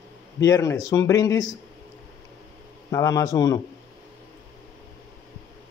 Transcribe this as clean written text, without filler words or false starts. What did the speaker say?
Viernes, un brindis, nada más uno.